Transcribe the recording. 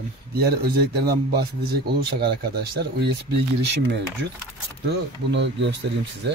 Diğer özelliklerinden bahsedecek olursak arkadaşlar, USB girişi mevcut. Bunu göstereyim size.